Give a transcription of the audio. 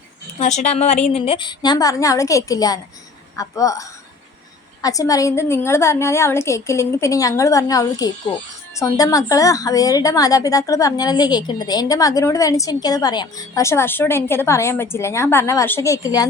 വർഷയുടെ അമ്മ പറയുന്നുണ്ട്, ഞാൻ പറഞ്ഞ അവൾ കേൾക്കില്ല എന്ന്. അപ്പോൾ അച്ഛൻ പറയുന്നത്, നിങ്ങൾ പറഞ്ഞാലേ അവൾ കേൾക്കില്ലെങ്കിൽ പിന്നെ ഞങ്ങൾ പറഞ്ഞാൽ അവൾ കേൾക്കുമോ? സ്വന്തം മക്കൾ അവരുടെ മാതാപിതാക്കൾ പറഞ്ഞാലല്ലേ കേൾക്കേണ്ടത്. എന്റെ മകനോട് വേണമെങ്കിൽ എനിക്കത് പറയാം, പക്ഷേ വർഷയോട് എനിക്കത് പറയാൻ പറ്റില്ല. ഞാൻ പറഞ്ഞ വർഷ കേൾക്കില്ല.